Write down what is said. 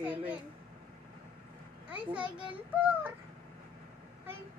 Second. Ay, second floor. Ay.